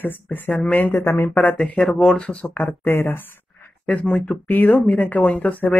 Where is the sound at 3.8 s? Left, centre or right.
Centre.